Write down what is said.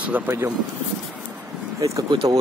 Сюда пойдем. Это какой-то.